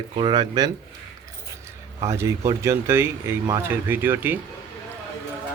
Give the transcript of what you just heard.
করে রাখবেন। আজ এই পর্যন্তই এই মাছের ভিডিওটি।